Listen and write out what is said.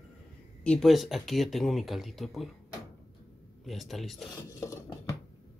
Y pues aquí ya tengo mi caldito de pollo. Ya está listo.